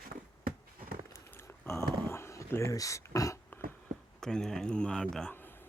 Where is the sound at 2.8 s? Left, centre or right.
Left.